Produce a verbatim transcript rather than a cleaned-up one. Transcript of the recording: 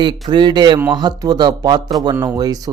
ಕ್ರೀಡೆ ಮಹತ್ವದ ಪಾತ್ರವನ್ನು ವಹಿಸುತ್ತದೆ.